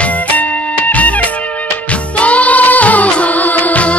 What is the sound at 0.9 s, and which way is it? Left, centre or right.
Music, left.